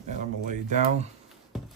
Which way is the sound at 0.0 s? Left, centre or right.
Right.